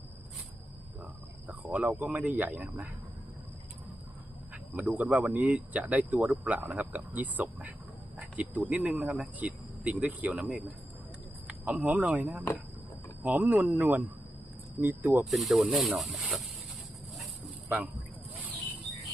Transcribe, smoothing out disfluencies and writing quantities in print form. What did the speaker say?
ก็ตะขอเราก็ไม่ได้ใหญ่นะครับนะ มาดูกันว่าวันนี้จะได้ตัวหรือเปล่านะครับ กับยี่สกนะ จีบตูดนิดนึงนะครับนะฉีดติ่งด้วยเขียวน้ำเมฆนะ หอมๆหน่อยนะครับนะ หอมนวลนวลๆมีตัวเป็นโดนแน่นอนนะครับ ปัง